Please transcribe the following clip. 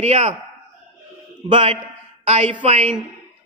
But I find.